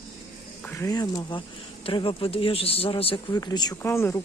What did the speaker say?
Кремова. Я ж зараз як виключу камеру.